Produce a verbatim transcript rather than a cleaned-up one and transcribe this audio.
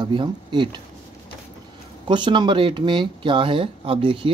अभी हम eight, question number eight में क्या है आप देखिए।